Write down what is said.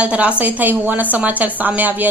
ધરાશયી થઈ હોવાના સમાચાર સામે આવ્યા.